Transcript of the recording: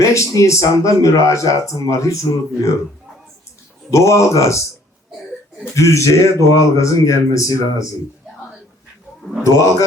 5 Nisan'da müracaatım var, hiç unutmuyorum. Doğalgaz. Düzce'ye doğalgazın gelmesi lazım. Doğalgaz.